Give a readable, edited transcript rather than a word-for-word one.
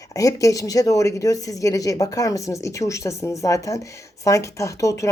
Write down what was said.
Hep geçmişe doğru gidiyor. Siz geleceğe bakar mısınız? İki uçtasınız zaten. Sanki tahta oturan.